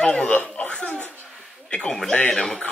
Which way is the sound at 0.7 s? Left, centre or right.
Left.